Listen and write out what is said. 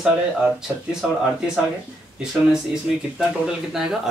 36 और 38 आ गए। इसमें कितना टोटल कितना आएगा?